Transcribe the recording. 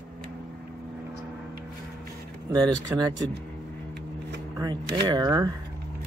That is connected right there.